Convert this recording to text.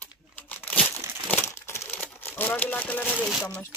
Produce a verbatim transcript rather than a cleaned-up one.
और अगला कलर है इसका मस्टर्ड।